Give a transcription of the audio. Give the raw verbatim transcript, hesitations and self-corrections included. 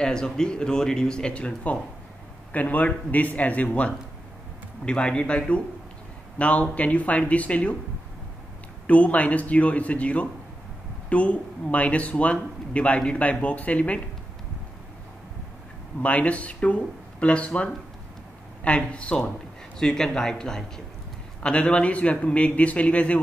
As of the row reduced echelon form. Convert this as a one divided by two. Now can you find this value? two minus zero is a zero. two minus one divided by box element, minus two plus one, and so on. So you can write like here. Another one is you have to make this value as a